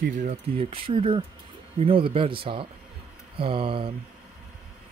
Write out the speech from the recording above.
Heated up the extruder. We know the bed is hot.